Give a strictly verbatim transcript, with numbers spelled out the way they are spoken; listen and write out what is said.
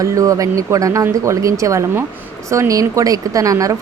అవన్నీ కూడా, అందుకు ఒలిగించే వాళ్ళము. సో నేను కూడా ఎక్కుతాను అన్నారు.